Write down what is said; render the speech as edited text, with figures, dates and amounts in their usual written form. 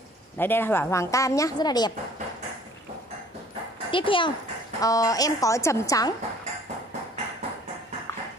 Đấy, đây là hỏa hoàng cam nhá, rất là đẹp. Tiếp theo em có trầm trắng.